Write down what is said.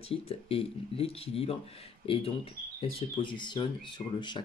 Et l'équilibre, et donc elle se positionne sur le chakra.